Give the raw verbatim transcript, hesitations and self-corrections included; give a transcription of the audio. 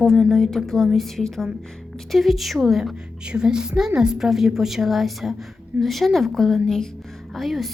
Наповненої теплом і світлом, діти відчули, що весна насправді почалася не лише навколо них, а й у.